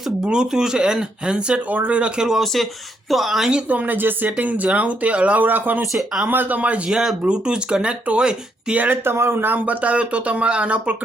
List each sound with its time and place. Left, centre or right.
0.3 s speech: centre
2.4 s speech: centre
3.7 s speech: right
3.9 s speech: right
4.4 s speech: right
5.5 s speech: right
5.9 s speech: centre
6.2 s speech: right
6.9 s speech: centre
7.3 s speech: right
8.9 s speech: right
9.5 s speech: right